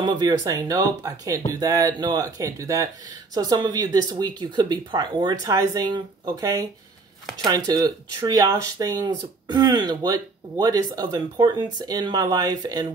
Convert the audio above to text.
Some of you are saying, nope, I can't do that. No, I can't do that. So some of you this week, you could be prioritizing, okay? Trying to triage things, what is of importance in my life and